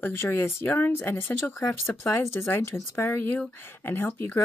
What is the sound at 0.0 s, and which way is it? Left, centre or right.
Speech, left.